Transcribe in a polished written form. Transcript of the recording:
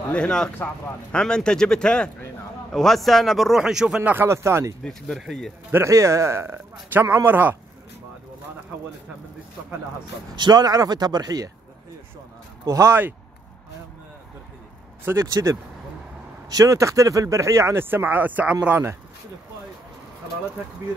اللي هناك هم انت جبتها؟ اي نعم. وهسه أنا بنروح نشوف النخل الثاني. ذيك برحيه. برحيه كم عمرها؟ ما أدري والله، أنا حولتها من ذيك الصفحة لها الصفحة. شلون عرفتها برحيه؟ برحيه شلون أنا؟ وهاي؟ هاي هم برحيه. صدق كذب. شنو تختلف البرحيه عن السعمرانه؟ تختلف هاي خلالتها كبيرة.